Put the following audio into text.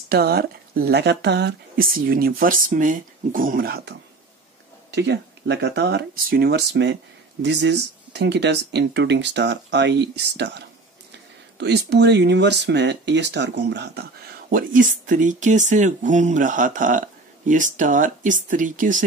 Star लगातार इस universe में घूम रहा था, ठीक है, लगातार इस यूनिवर्स में। This is, think it as intruding star, I star. तो इस पूरे यूनिवर्स में ये स्टार घूम रहा था और इस तरीके से घूम रहा था ये स्टार, इस तरीके से।